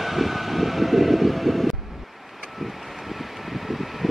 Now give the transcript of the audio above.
(no speech)